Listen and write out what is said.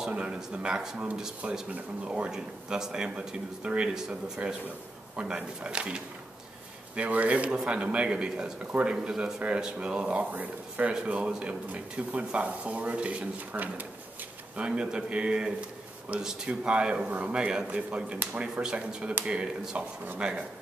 Known as the maximum displacement from the origin, thus the amplitude was the radius of the Ferris wheel, or 95 feet. They were able to find omega because, according to the Ferris wheel operator, the Ferris wheel was able to make 2.5 full rotations per minute. Knowing that the period was 2 pi over omega, they plugged in 24 seconds for the period and solved for omega.